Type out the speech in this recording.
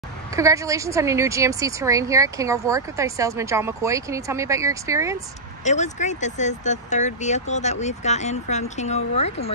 Congratulations on your new GMC Terrain here at King O'Rourke with our salesman, John McCoy. Can you tell me about your experience? It was great. This is the third vehicle that we've gotten from King O'Rourke, and we're